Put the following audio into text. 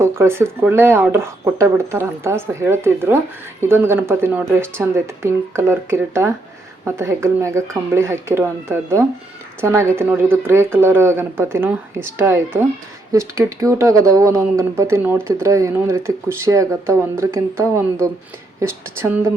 ಕಳ್ಸಿದ ಕೂಡಲೇ ಆರ್ಡರ್ ಕೊಟ್ಟ ಬಿಡ್ತಾರಂತ ಸೊ ಹೇಳ್ತಿದ್ರು. ಇದೊಂದು ಗಣಪತಿ ನೋಡ್ರಿ, ಎಷ್ಟು ಚಂದ ಐತಿ. ಪಿಂಕ್ ಕಲರ್ ಕಿರೀಟ ಮತ್ತು ಹೆಗ್ಗಲ್ ಮ್ಯಾಗ ಕಂಬಳಿ ಹಾಕಿರೋ ಅಂಥದ್ದು ಚೆನ್ನಾಗೈತಿ ನೋಡ್ರಿ. ಇದು ಗ್ರೇ ಕಲರ್ ಗಣಪತಿನೂ ಇಷ್ಟ ಆಯಿತು. ಎಷ್ಟು ಕ್ಯೂಟ್ ಕ್ಯೂಟಾಗಿ ಅದಾವು ಒಂದೊಂದು ಗಣಪತಿ. ನೋಡ್ತಿದ್ರೆ ಏನೋ ಒಂದು ರೀತಿ ಖುಷಿ ಆಗತ್ತೆ. ಒಂದ್ರಕ್ಕಿಂತ ಒಂದು ಎಷ್ಟು ಚಂದ.